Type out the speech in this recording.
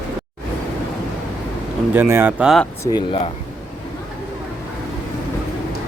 Andiyan na yata sila.